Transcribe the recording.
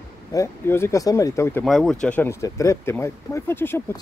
Eu zic că se merită. Uite, mai urci așa niște trepte, mai faci așa puțin.